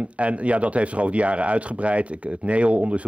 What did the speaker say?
En ja, dat heeft zich over de jaren uitgebreid. Het NEO-onderzoek.